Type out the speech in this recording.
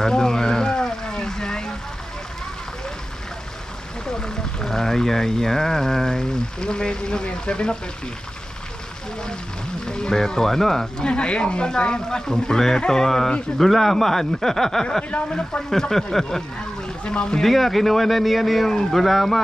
Masyadong ay ay ay. Inumin, inumin. 7 Up Pepsi. Kompleto ano ah. Hintayin, hintayin. Kompleto ah. Gulaman. Pero kailangan mo ng panulak ngayon. Kasi mamaya. Hindi nga, kinuha na niya yung gulaman.